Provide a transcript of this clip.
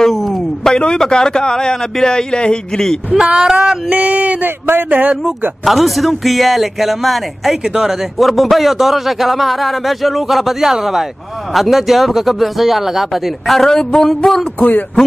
Baydhowi bakaarka aalayaana bilaa Ilaahay geliye. Naaraaniini bay dhaheen mugga. Aduu sidunka yaale kalamaane ayka doorade. War bumba iyo doorasha kalama haraana, meesha lagu kala badiyaa la rabaaye. Adna jeebabka ka buuxsayaan lagaa badina. Arroy bunbun kuya.